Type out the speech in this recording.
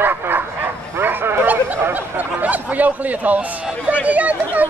Heb ze van jou geleerd, Hans?